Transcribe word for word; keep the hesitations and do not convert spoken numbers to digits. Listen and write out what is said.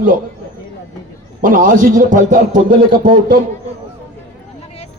మనం ఆశించిన ఫలితాలు పొందలేకపోవటం.